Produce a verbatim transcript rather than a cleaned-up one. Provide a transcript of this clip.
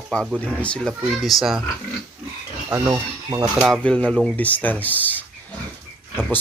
Pagod, hindi sila pwede sa ano, mga travel na long distance. Tapos.